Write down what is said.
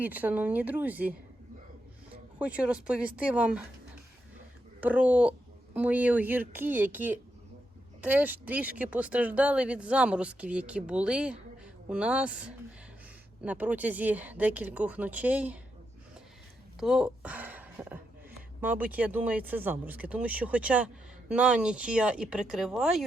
Привіт, шановні друзі! Хочу розповісти вам про мої огірки, які теж трішки постраждали від заморозків, які були у нас на протязі декількох ночей. То, мабуть, я думаю, це заморозки, тому що, хоча на ніч я і прикриваю.